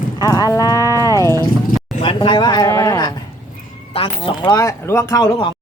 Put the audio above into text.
เอาอะไร เหมือนใครว่าไอ้วันนั้นอะ ตังค์200ล้วงเข้าล้วงออก